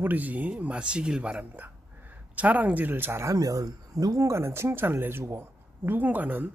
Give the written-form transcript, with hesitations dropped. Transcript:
버리지 마시길 바랍니다. 자랑질을 잘하면 누군가는 칭찬을 해주고 누군가는